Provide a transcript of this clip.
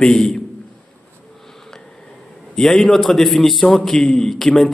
Pays. Il y a une autre définition qui m'intéresse.